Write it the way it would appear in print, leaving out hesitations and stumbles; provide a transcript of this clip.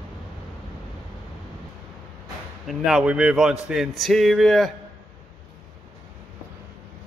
And now we move on to the interior.